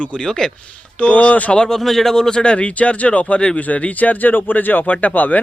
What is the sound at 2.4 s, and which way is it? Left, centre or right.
Speech, left.